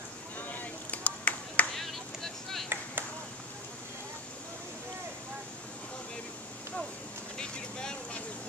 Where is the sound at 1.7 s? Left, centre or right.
Centre.